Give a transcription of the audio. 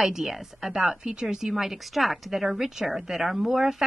Ideas about features you might extract that are richer, that are more effective.